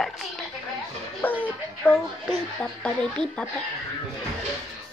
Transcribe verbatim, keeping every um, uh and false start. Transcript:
Boop, beep, ba, ba, beep, ba, ba.